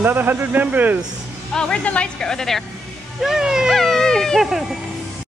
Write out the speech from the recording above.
Another 100 members. Oh, where'd the lights go? Oh, they're there. Yay!